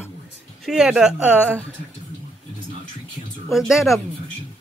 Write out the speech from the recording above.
She had a, was that a